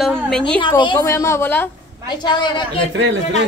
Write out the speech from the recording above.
Los meñiscos, ¿cómo se llama, bola? El estrés, el estrés.